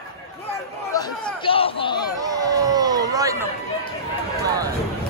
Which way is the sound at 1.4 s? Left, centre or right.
Centre.